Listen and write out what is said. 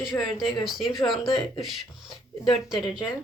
Şöyle de göstereyim. Şu anda 3-4 derece.